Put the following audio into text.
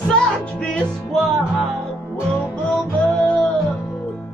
Such this world over.